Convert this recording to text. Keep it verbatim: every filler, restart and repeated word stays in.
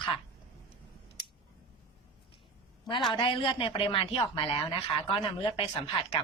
ค่ะ เมื่อเราได้เลือดในปริมาณที่ออกมาแล้วนะคะ ก็นำเลือดไปสัมผัสกับ